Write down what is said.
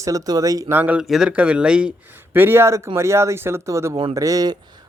செலுத்துவதை நாங்கள் எதிர்க்கவில்லை. பெரியாருக்கு மரியாதை செலுத்துவது போன்றே.